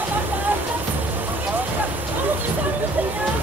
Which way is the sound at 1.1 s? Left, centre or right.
Right.